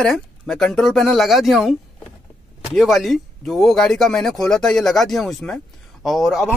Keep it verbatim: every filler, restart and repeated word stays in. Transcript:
है, मैं control panel लगा दिया हूँ, ये वाली जो वो गाड़ी का मैंने खोला था ये लगा दिया हूँ इसमें। और अब।